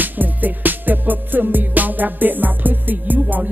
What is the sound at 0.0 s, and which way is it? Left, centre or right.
Speech, right.